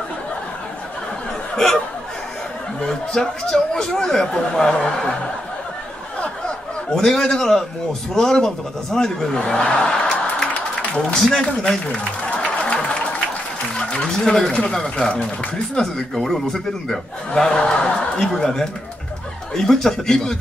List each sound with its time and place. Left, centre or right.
2.8 s speech: centre
6.9 s speech: centre
9.6 s music: left
11.2 s speech: centre
12.7 s applause: centre
13.7 s speech: centre
16.3 s speech: centre